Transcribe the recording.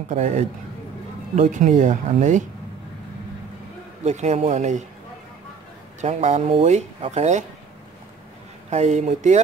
ការ៉េ x ដូចគ្នាអានេះដូចគ្នាមួយអានេះអញ្ចឹងបាន1។ OK ហើយមួយទៀត។